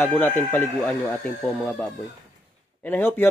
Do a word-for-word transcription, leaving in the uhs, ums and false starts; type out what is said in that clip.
Bago natin paliguan yung ating po mga baboy. And I hope you have